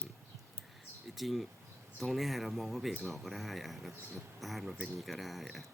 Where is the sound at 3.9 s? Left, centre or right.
Right.